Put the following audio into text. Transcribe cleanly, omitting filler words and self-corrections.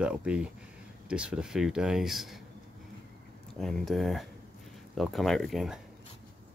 That'll be just for the few days, and they'll come out again.